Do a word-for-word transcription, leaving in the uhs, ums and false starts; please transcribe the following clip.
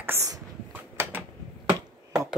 I'll put